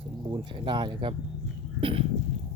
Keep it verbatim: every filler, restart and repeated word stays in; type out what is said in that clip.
สมบูรณ์ใช้ได้เลยครับ